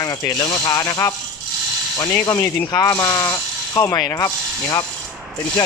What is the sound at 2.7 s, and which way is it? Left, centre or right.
Speech, left.